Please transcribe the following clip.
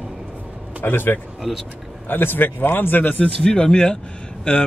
Alles weg. Alles weg. Alles weg. Wahnsinn, das ist wie bei mir.